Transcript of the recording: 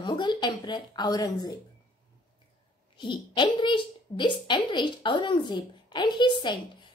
Mughal Emperor Aurangzeb. This enraged Aurangzeb and he sent